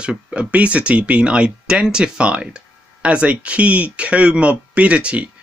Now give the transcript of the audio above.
With obesity being identified as a key comorbidity.